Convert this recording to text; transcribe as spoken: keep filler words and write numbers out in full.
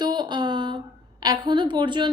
তো এখনও পর্যন্ত।